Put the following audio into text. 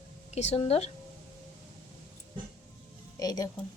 কি সুন্দর। এই দেখুন।